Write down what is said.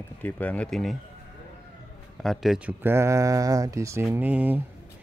Gede banget ini. Ada juga di sini.